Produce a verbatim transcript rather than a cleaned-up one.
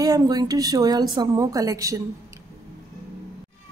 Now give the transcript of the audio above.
I am going to show you all some more collection.